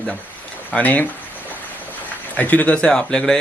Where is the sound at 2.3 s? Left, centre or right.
Centre.